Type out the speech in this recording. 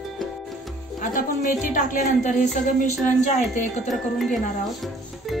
आता आपण मेथी टाकल्यानंतर हे सगळं मिश्रण जे आहे ते एकत्र करून घेणार आहोत.